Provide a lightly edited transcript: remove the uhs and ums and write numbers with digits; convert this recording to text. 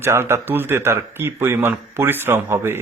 চালটা তুলতে তার কি পরিমাণ পরিশ্রম হবে।